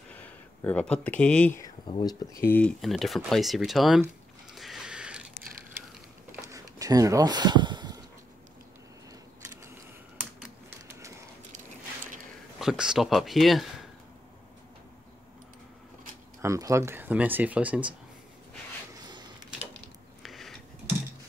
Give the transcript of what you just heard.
Wherever I put the key, I always put the key in a different place every time. Turn it off. Click stop up here. Unplug the mass airflow sensor.